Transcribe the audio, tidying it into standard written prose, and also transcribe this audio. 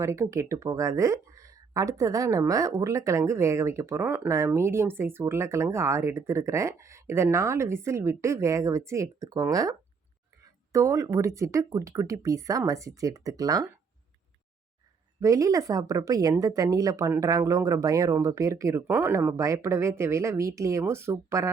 வரைக்கும் கெட்டு போகாது. அடுத்ததாக நம்ம உருளைக்கிழங்கு வேக வைக்க போகிறோம். நான் மீடியம் சைஸ் உருளைக்கிழங்கு 6 எடுத்துருக்கிறேன். இதை 4 விசில் விட்டு வேக வச்சு எடுத்துக்கோங்க. தோல் உரிச்சிட்டு குட்டி குட்டி பீஸாக மசிச்சு எடுத்துக்கலாம். வெளியில் சாப்பிட்றப்ப எந்த தண்ணியில் பண்ணுறாங்களோங்கிற பயம் ரொம்ப பேருக்கு இருக்கும். நம்ம பயப்படவே தேவையில்லை. வீட்லேயேவும் சூப்பரான.